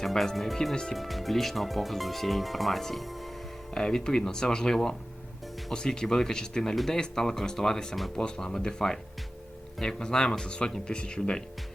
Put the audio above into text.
Без необхідності публічного показу всієї інформації. Відповідно, це важливо, оскільки велика частина людей стала користуватися послугами DeFi. Як ми знаємо, це сотні тисяч людей.